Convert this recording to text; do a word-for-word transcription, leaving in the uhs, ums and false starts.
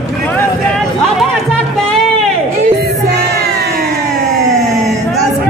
Ọba Àtàpẹ́. Isẹ. That's.